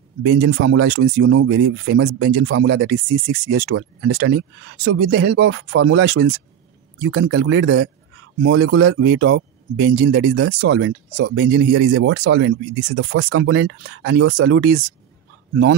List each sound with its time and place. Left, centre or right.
0.2 s speech: right